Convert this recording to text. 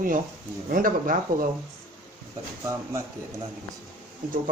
Punyo? Iyo. Memang dapat berapo kau? Dapat upah make pernah dikasih. Untuk upah.